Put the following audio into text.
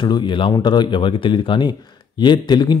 ఎలా ఉంటారో ఎవరికి తెలియదు, కానీ ఏ తెలుగు.